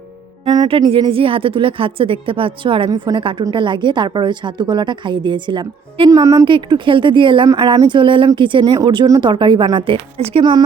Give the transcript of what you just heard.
বানানাটা নিজে নিজেই হাতে তুলে খাচ্ছে দেখতে পাচ্ছ, আর আমি ফোনে কার্টুনটা লাগিয়ে তারপর ওই ছাতু গোলাটা খাইয়ে দিয়েছিলাম। দেন মাম্মামকে একটু খেলতে দিয়ে এলাম, আর আমি চলে এলাম কিচেনে ওর জন্য তরকারি বানাতে। আজকে মাম্মা।